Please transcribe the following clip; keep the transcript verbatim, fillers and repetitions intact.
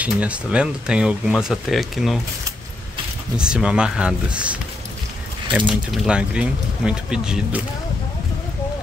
Tá vendo? Tem algumas até aqui no em cima amarradas. É muito milagre, hein? Muito pedido.